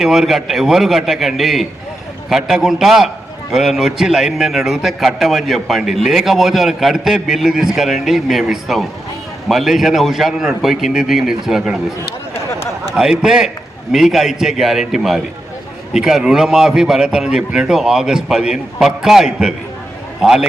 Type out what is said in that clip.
ఎవరు కట్టకండి. కట్టకుండా ఎవరైనా వచ్చి లైన్ మ్యాన్ అడిగితే కట్టమని చెప్పండి. లేకపోతే ఎవరైనా కడితే బిల్లు తీసుకురండి, మేము ఇస్తాం. మల్లేష్ అన్న హుషారున్నాడు, పోయి కింది దిగి నిల్చుని అక్కడ కూర్చొని. అయితే మీకు ఆ ఇచ్చే గ్యారంటీ మాది. ఇక రుణమాఫీ భరత్ అని చెప్పినట్టు ఆగస్ట్ 15 పక్కా అవుతుంది. ఆ.